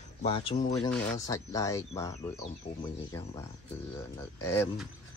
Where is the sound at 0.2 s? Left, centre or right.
Centre.